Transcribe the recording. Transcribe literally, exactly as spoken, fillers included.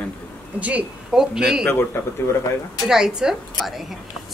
जी okay, नेक पे गोटा पत्ती वर्क आएगा। राइट सर, आ रहे हैं।